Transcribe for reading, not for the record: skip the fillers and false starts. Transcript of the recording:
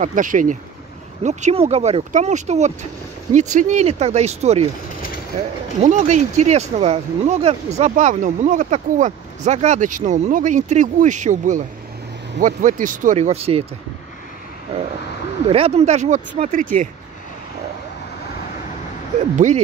Отношения. Но к чему говорю? К тому, что вот не ценили тогда историю. Много интересного, много забавного, много такого загадочного, много интригующего было вот в этой истории, во всей этой. Рядом даже вот, смотрите, были.